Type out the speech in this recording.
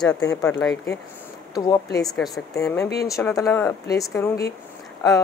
जाते हैं परलाइट के, तो वो आप प्लेस कर सकते हैं। मैं भी इंशाअल्लाह ताला प्लेस करूँगी।